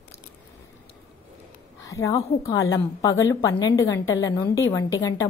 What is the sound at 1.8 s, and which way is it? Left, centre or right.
Speech, centre.